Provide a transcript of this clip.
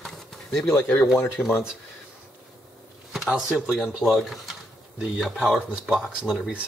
Maybe like every 1 or 2 months, I'll simply unplug the power from this box and let it reset.